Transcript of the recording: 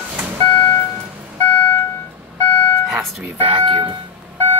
Has to be vacuum.